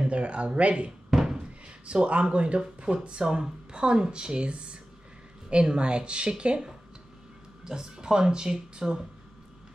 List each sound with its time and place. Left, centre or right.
0.0 s speech: right
1.1 s door: centre
1.9 s speech: right